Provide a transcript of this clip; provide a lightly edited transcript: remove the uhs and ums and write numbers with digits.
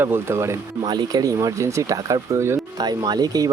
বলতে পারেন। মালিকের ইমার্জেন্সি টাকার প্রয়োজন, তাই মালিক এই।